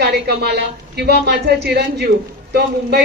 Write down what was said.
कार्यक्रमाला किंवा माझा चिरंजीव तो मुंबई.